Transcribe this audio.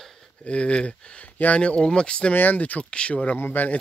Yani olmak istemeyen de çok kişi var ama ben.